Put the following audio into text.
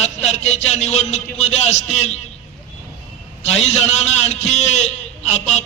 7 तारखेच्या निवडणुकीमध्ये असतील. काही जणांना आणखी.